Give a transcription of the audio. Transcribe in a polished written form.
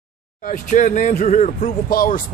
Guys, Chad and Andrew here at Approval Power.